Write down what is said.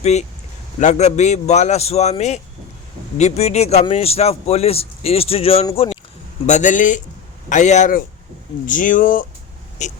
Doctor B Balaswamy deputy commissioner of police east జోన్కు బదిలీ అయ్యారు. GO.